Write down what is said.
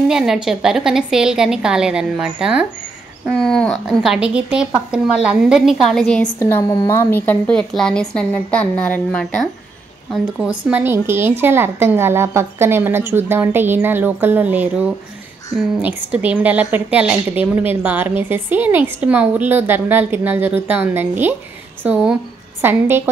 అన్నట్టు చెప్పారు, కానీ సేల్ కానీ కాలేదన్నమాట. ఇంకా అడిగితే పక్కన వాళ్ళందరినీ ఖాళీ చేయిస్తున్నామమ్మా మీకంటూ ఎట్లా అనేసి అన్నట్టు అన్నారనమాట. అందుకోసమని ఇంక ఏం చేయాలో అర్థం కాల. పక్కన ఏమన్నా చూద్దామంటే ఈయన లోకల్లో లేరు. నెక్స్ట్ దేవుడు ఎలా పెడితే అలా ఇంక దేవుడి మీద భారం వేసేసి నెక్స్ట్ మా ఊర్లో ధర్మరాలు తిరునాళ్ళు జరుగుతూ ఉందండి. So Sunday.